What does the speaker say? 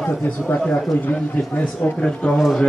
Tie sú také, ako ich vidíte dnes, okrem toho, že